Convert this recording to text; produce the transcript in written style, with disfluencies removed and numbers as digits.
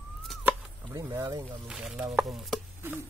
அப்படியே மேலேயும் காமிங்க எல்லா பக்கமும்.